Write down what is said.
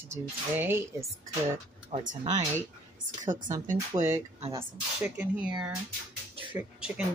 To do today is cook, or tonight, is cook something quick. I got some chicken here, chicken.